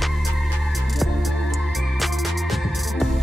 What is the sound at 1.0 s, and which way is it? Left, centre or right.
Music, centre.